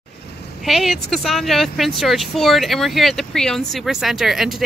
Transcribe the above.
Hey, it's Cassandra with Prince George Ford, and we're here at the Pre-Owned Supercenter, and today